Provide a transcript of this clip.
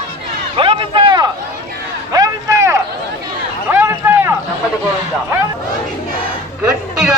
గోవిందా గోవిందా గోవిందా నెమ్మది గోవిందా. గట్టిగా.